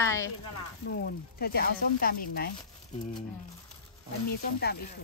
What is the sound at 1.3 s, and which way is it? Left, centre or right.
Speech, left.